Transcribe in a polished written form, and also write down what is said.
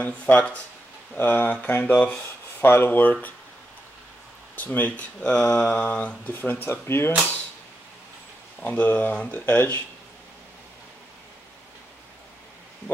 In fact, kind of filework to make different appearance on the edge.